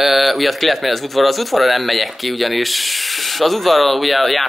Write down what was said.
Ugye ki lehet menni az udvarra, az udvarra nem megyek ki, ugyanis az udvarra ugye.